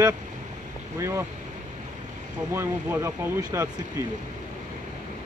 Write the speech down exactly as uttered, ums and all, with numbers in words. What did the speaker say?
Мы его, по-моему, благополучно отцепили.